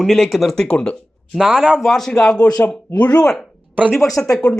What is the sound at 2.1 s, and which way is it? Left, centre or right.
Speech, centre.